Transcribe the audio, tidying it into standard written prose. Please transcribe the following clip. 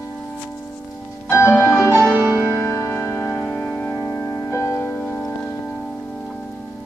(no speech)